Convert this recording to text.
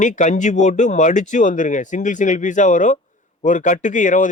கஞ்சி போட்டு மடிச்சு வந்துருங்க. சிங்கிள் சிங்கிள் பீஸாக வரும். ஒரு கட்டுக்கு 20.